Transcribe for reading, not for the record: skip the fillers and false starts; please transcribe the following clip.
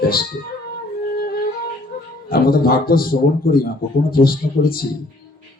ব্যাসকে। আমরা তো ভাগবত শ্রবণ করি না, কখনো প্রশ্ন করেছি?